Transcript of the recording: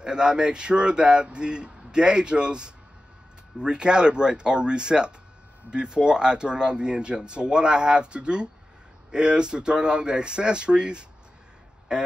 And I make sure that the gauges recalibrate or reset before I turn on the engine. So what I have to do is to turn on the accessories.